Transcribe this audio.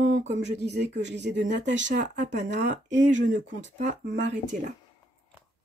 Comme je disais que je lisais de Natacha Appanah et je ne compte pas m'arrêter là.